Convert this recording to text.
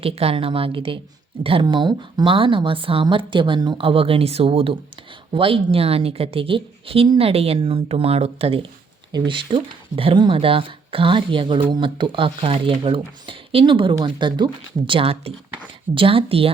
ಕಾರಣವಾಗಿದೆ. ಧರ್ಮವು ಮಾನವ ಸಾಮರ್ಥ್ಯವನ್ನು ಅವಗಣಿಸುವುದು, ವೈಜ್ಞಾನಿಕತೆಗೆ ಹಿನ್ನಡೆಯನ್ನುಂಟು ಮಾಡುತ್ತದೆ. ಇವಿಷ್ಟು ಧರ್ಮದ ಕಾರ್ಯಗಳು ಮತ್ತು ಅಕಾರ್ಯಗಳು. ಇನ್ನು ಬರುವಂಥದ್ದು ಜಾತಿ. ಜಾತಿಯ.